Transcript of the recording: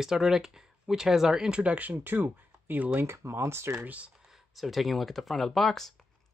Starter deck, which has our introduction to the Link monsters. So taking a look at the front of the box,